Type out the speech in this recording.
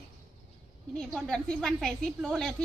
ทีนี้พอเดือน 10 วันใส่ 10 โลแล้ว